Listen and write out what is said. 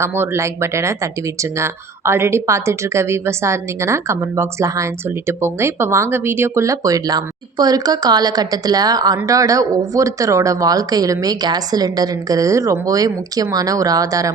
ஒரு லைக் பட்டனை தட்டி விட்டுருங்க. ஆல்ரெடி பார்த்துட்டு இருக்க வியூவர்ஸாக இருந்தீங்கன்னா கமெண்ட் பாக்ஸில் ஹாய்ன்னு சொல்லிட்டு போங்க. இப்போ வாங்க வீடியோக்குள்ளே போயிடலாம். இப்போ இருக்க காலகட்டத்தில் அன்றாட ஒவ்வொருத்தரோட வாழ்க்கையிலுமே கேஸ் சிலிண்டருங்கிறது ரொம்பவே முக்கியமான ஒரு ஆதாரம்.